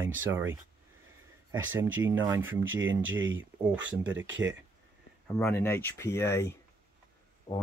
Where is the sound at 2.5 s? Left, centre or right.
Right.